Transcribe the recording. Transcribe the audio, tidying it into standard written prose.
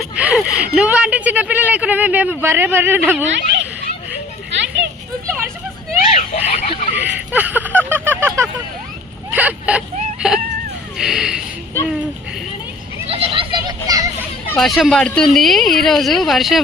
నువ్వు అంటే చిన్నపిల్లలు లేకుండా మేము బర్రె బర్రె ఉన్నాము. వర్షం పడుతుంది ఈరోజు వర్షం.